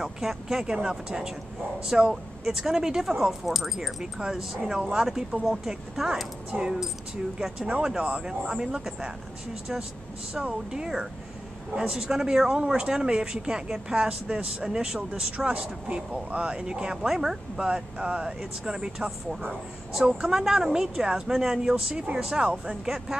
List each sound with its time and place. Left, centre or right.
0.0 s speech: centre
10.3 s speech: centre
17.1 s speech: centre
17.6 s speech: right